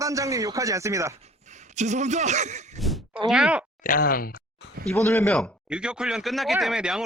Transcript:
단장님 욕하지 않습니다. 죄송합니다. 양. 이번 훈련병. 유격훈련 끝났기 때문에 냥으로.